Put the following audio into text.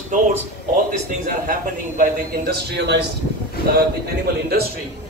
Goats, all these things are happening by the industrialized, the animal industry.